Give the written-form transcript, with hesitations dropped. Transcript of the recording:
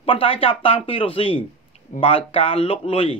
ប៉ុន្តែចាប់តាំងពីរុស្ស៊ីបើកការលុកលុយ។